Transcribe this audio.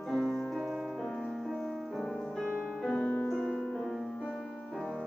(no speech)